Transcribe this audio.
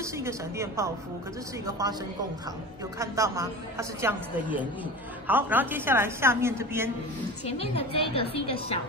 是一个闪电泡芙，可这是一个花生贡糖，有看到吗？它是这样子的演绎。好，然后接下来下面这边，前面的这个是一个小。